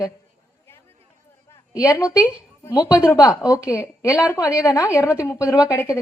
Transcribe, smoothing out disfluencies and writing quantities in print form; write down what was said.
230 ரூபாய். ஓகே, எல்லாருக்கும் அதே தானா? 230 ரூபாய் கிடைக்குது.